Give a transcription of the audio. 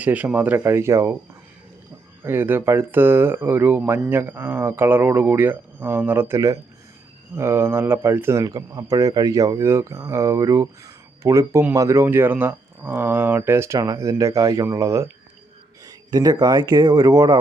ശേഷം മാത്രമേ കഴിക്കാവൂ. ഇത് പഴുത്ത് ഒരു മഞ്ഞ കളറോട് കൂടിയ നിറത്തിൽ നല്ല പഴുത്ത് നിൽക്കും, അപ്പോഴേ കഴിക്കാവൂ. ഇത് ഒരു പുളിപ്പും മധുരവും ചേർന്ന ടേസ്റ്റാണ് ഇതിന്റെ കായ്ക്കുള്ളത്. ഇതിന്റെ കായ്ക്ക് ഒരുപാട്.